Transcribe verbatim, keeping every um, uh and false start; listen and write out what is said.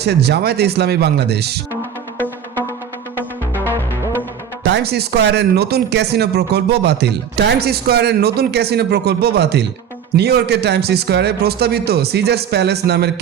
জামায়াতে ইসলামী Bangladesh. Times স্কোয়ারের নতুন casino প্রকল্প বাতিল। টাইমস স্কোয়ারের নতুন ক্যাসিনো প্রকল্প বাতিল। নিউ ইয়র্কের টাইমস স্কোয়ারে প্রস্তাবিত সিজার্স প্যালেস নামের।